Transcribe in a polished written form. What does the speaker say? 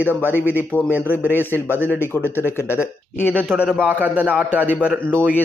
வரி விதிப்போம் என்று பிரேசில் பதிலடி கொடுத்திருக்கின்றது. இது தொடர்பாக அந்த நாட்டு அதிபர் லூயிஸ்